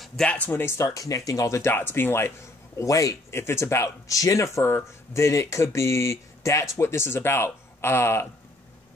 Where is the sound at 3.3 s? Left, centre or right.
Left.